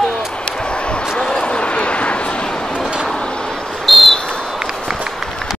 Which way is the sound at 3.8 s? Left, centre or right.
Centre.